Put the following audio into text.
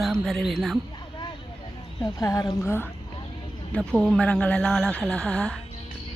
தான் வருவினம். இந்த பாருங்க, இந்த பூ மரங்கள் எல்லாம் அழகழகா.